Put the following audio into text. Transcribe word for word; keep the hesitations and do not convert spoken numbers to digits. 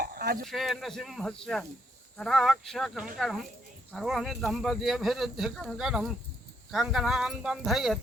అజేంద్రసింహస్య కటాక్ష కంకణం కరోమి దంపతి అభివృద్ధి కంకణం కంకణాన్ బంధయత్.